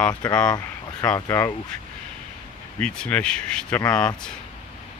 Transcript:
Chátrá a chátrá už víc než 14.